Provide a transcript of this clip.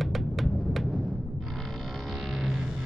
(no speech)